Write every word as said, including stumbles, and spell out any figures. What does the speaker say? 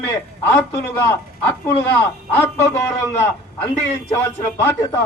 ఆస్తులుగా, హక్కులుగా, ఆత్మగౌరవంగా అందించవలసిన బాధ్యత.